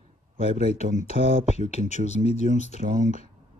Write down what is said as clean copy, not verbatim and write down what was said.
Vibrate on tap, you can choose medium, strong.